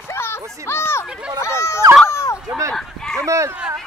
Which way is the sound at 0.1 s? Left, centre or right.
Left.